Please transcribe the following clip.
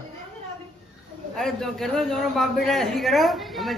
अरे तो कर दो दोनों बाप बेटा ऐसी करो हमें।